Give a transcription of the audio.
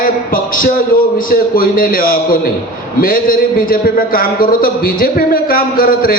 पक्ष यो विषय कोई ने लेवा को नहीं। मैं जरी बीजेपी में काम करूँ तो बीजेपी में काम करत रहे।